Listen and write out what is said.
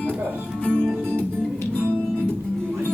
Akash.